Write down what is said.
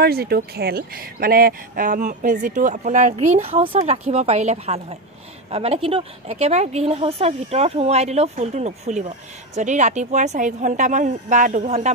যিটো খেল মানে যিটো আপোনাৰ গ্ৰীণ হাউচত ৰাখিব পাৰিলে ভাল হয়। মানে কিন্তু একেবাৰে গ্ৰীণ হাউচৰ ভিতৰত সোমোৱাই দিলেও ফুলটো নুফুলিব। যদি ৰাতিপুৱাৰ 4 ঘণ্টামান বা 2 ঘণ্টা।